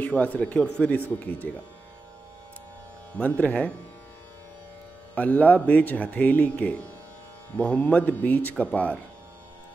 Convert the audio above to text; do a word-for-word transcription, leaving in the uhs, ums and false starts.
विश्वास रखिए और फिर इसको कीजिएगा। मंत्र है, अल्लाह बीच हथेली के, मोहम्मद बीच कपार।